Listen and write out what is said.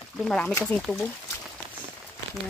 Doon marami kasing tubo. Yan.